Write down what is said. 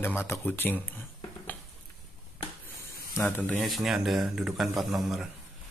Ada mata kucing. Nah, tentunya di sini ada dudukan plat nomor.